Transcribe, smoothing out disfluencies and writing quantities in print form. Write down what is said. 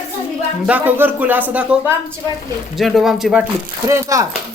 दाखव घरकुल असं दाखव. बामची बाटली. झेंडू बामची बाटली. प्रियंका.